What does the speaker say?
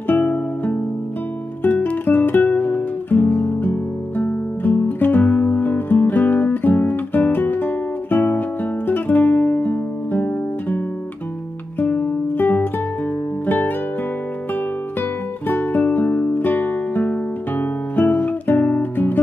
(no speech)